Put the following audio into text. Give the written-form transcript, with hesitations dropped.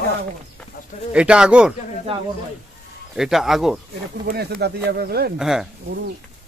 এটা আগর, এটা আগর। এটা কুরবানি আসতে দাঁতে যাবে বলেন। হ্যাঁ। গরু।